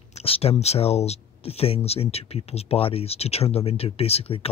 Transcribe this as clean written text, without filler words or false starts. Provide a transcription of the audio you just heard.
stem cells things into people's bodies to turn them into basically